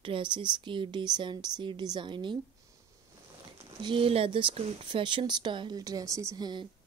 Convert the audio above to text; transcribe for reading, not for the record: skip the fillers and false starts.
Dresses की decent सी designing. ये leather skirt fashion style dresses हैं।